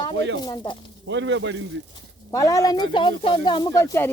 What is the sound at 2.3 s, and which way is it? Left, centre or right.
Speech, centre.